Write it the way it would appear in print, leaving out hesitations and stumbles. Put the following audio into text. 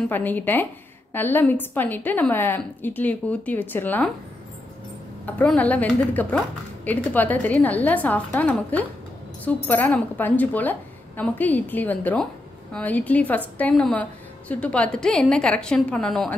பண்ணிக்கிட்டேன். நல்லா மிக்ஸ் பண்ணிவிட்டு நம்ம இட்லிக்கு ஊற்றி வச்சிடலாம். அப்புறம் நல்லா வெந்ததுக்கப்புறம் எடுத்து பார்த்தா தெரியும், நல்லா சாஃப்டாக நமக்கு சூப்பராக நமக்கு பஞ்சு போல் நமக்கு இட்லி வந்துடும். இட்லி ஃபஸ்ட் டைம் நம்ம சுட்டு பார்த்துட்டு என்ன கரெக்ஷன் பண்ணணும்.